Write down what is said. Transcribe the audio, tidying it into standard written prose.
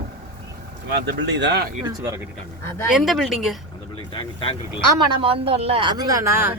அந்த பில்டிங் தான் இடிச்சு வர கட்டிட்டாங்க. எந்த பில்டிங்? அந்த building tank tank இருக்குல்ல. ஆமா, நம்ம வந்தோம்ல, அதுதானா?